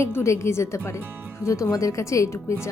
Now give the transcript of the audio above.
দূর এগিয়ে যেতে পারে। শুধু তোমাদের কাছে এইটুকুই চাই।